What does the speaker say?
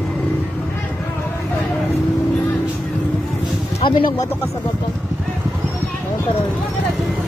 Abi nagbato ka sa babaw. Ano karon?